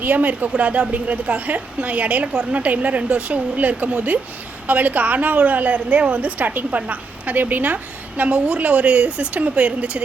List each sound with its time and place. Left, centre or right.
0.0 s a woman's voice: right